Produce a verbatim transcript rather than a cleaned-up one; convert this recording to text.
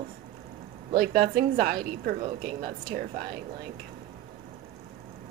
Like, that's anxiety provoking. That's terrifying. Like,